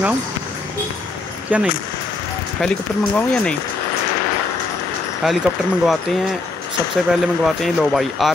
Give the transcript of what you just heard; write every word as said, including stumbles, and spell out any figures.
मंगाऊँ या नहीं? हेलीकॉप्टर मंगवाऊँ या नहीं? हेलीकॉप्टर मंगवाते हैं, सबसे पहले मंगवाते हैं। लो भाई आर।